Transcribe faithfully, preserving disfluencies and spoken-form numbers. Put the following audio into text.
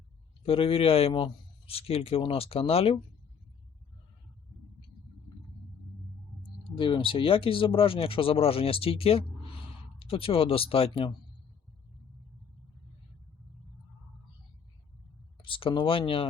Перевіряємо, скільки у нас каналів. Дивимося якість зображення. Якщо зображення стійке, то цього достатньо. Сканування.